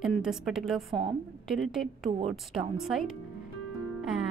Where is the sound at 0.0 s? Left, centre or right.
Centre.